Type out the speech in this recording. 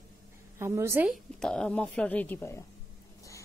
हाम्रो चाहिँ muffler ready भयो।